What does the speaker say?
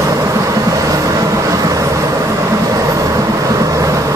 (no speech)